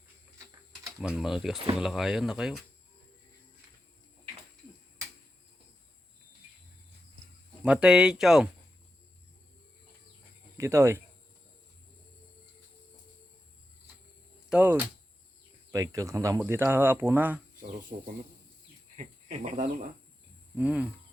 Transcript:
Man mano ti kasto nga lakayan na kayo. Matay, Chong. Ditoy. Toy. Pagkakantamo dita, apo na. Sarusukan mo. Makadanon ah.